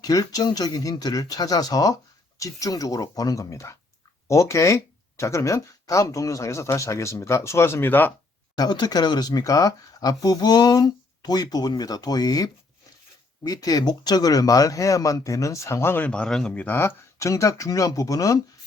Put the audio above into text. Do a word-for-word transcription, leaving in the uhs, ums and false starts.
결정적인 힌트를 찾아서 집중적으로 보는 겁니다. 오케이. 자, 그러면 다음 동영상에서 다시 하겠습니다. 수고하셨습니다. 자, 어떻게 하라고 그랬습니까? 앞부분, 도입 부분입니다. 도입. 밑에 목적을 말해야만 되는 상황을 말하는 겁니다. 정작 중요한 부분은.